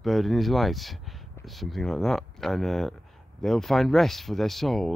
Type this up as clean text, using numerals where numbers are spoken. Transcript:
Burden is light, something like that, and they'll find rest for their soul.